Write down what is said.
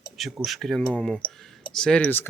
Шкіряному. Сервіс.